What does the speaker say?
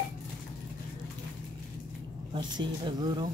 Así de duro.